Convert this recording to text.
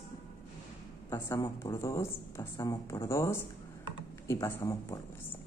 Pasamos por 2, pasamos por 2 y pasamos por 2.